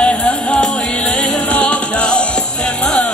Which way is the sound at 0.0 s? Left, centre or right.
Centre.